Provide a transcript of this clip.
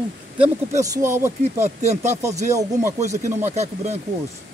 Temos com o pessoal aqui para tentar fazer alguma coisa aqui no Macaco Branco hoje.